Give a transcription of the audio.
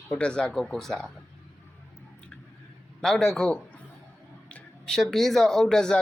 ဥဒ္ဓစ္စကုက္ကုစ္စ။ နောက်တစ်ခု ဖြစ်ပြီးသော ဥဒ္ဓစ္စ